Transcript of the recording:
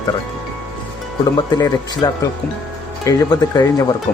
പുറത്തിറക്കി. കുടുംബത്തിലെ രക്ഷിതാക്കൾക്കും 70 കഴിഞ്ഞവർക്കും.